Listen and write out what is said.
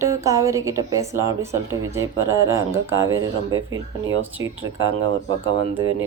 காவேரி கிட்ட பேசலாம் அப்படின்னு சொல்லிட்டு விஜய் போகிறாரு. அங்கே காவேரி ரொம்ப ஃபீல் பண்ணி யோசிச்சுக்கிட்டு இருக்காங்க. ஒரு பக்கம் வந்து.